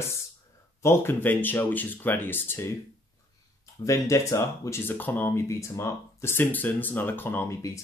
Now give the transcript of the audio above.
Vulcan Venture, which is Gradius 2. Vendetta, which is a Konami beat 'em up. The Simpsons, another Konami beat